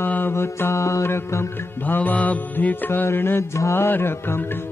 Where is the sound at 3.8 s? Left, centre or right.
Left.